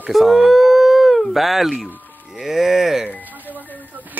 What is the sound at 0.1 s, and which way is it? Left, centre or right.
Speech, centre.